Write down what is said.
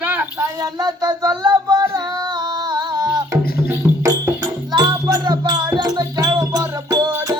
நான் என்னத்த சொல்ல போறேன்? நான் படுற பாடு அந்த கிழவ போடுற போடு.